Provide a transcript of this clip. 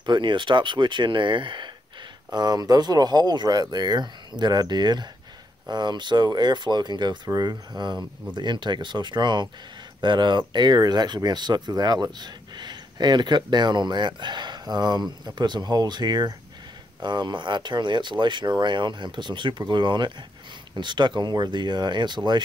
Putting you a stop switch in there. Those little holes right there that I did, so airflow can go through. Well, the intake is so strong that air is actually being sucked through the outlets. And to cut down on that, I put some holes here. I turned the insulation around and put some super glue on it and stuck them where the insulation.